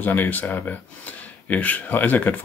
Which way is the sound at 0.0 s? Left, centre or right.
Left.